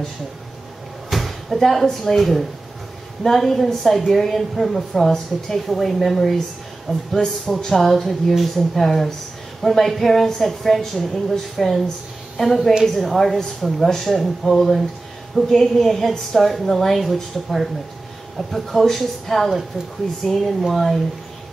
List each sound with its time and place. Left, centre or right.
1.1 s a woman's voice: centre